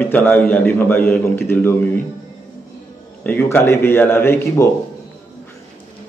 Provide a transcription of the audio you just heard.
Mitan lari a devan baryè a yo konn kite l dòmi wi. Nèg yo ka leve y al avè l kibò?